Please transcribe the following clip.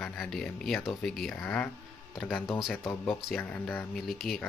HDMI atau VGA, tergantung set-top box yang Anda miliki.